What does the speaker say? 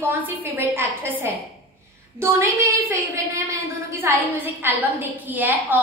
कौन सी favourite actress है? दोनों ही मेरी फेवरेट है। मैंने दोनों की सारी म्यूजिक एल्बम देखी है।